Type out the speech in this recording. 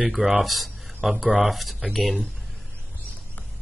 Graphs I've graphed again.